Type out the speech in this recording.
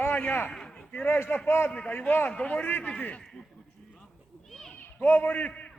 Аня, ти граєш нападника, Іван, до воріт іди. До воріт.